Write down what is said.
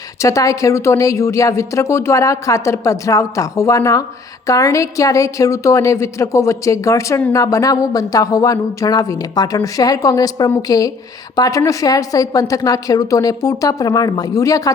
છતાંય ખેડૂતોને યુરિયા વિતરકો દ્વારા ખાતર પધરાવતા હોવાના કારણે ક્યારે ખેડૂતો અને વિતરકો વચ્ચે ઘર્ષણના બનાવો બનતા હોવાનું જણાવીને પાટણ શહેર કોંગ્રેસ પ્રમુખે પાટણ શહેર સહિત પંથકના ખેડૂતોને પૂરતા પ્રમાણમાં યુરિયા ખાતર.